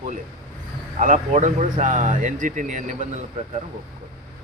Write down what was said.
పోలేదు. అలా పోవడం కూడా ఎన్జిటి నిబంధనల ప్రకారం ఒప్పుకోరు.